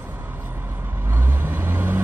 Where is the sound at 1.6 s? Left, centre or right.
Right.